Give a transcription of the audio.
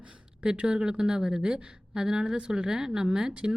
பெற்றோர்களுக்கும் தான் வருது. அதனால தான் சொல்கிறேன், நம்ம சின்ன.